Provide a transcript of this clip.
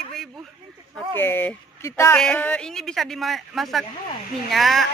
Ibu-ibu. Oke. Kita ini bisa dimasak minyak.